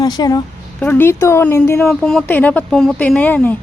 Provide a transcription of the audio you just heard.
Siya, no? Pero dito, hindi naman pumuti. Dapat pumuti na yan eh.